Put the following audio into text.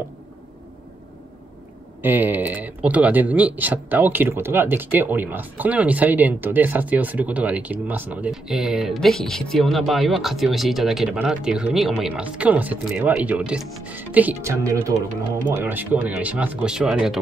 音が出ずにシャッターを切ることができております。このようにサイレントで撮影をすることができますので、ぜひ必要な場合は活用していただければなっていうふうに思います。今日の説明は以上です。ぜひチャンネル登録の方もよろしくお願いします。ご視聴ありがとう。